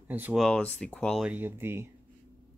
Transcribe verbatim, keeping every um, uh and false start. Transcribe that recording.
as well as the quality of the